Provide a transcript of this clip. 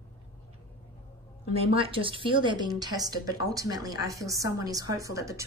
And they might just feel they're being tested, but ultimately I feel someone is hopeful that the two